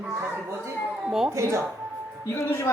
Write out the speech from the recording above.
저기 뭐지? 뭐? 대접. 이걸 넣지.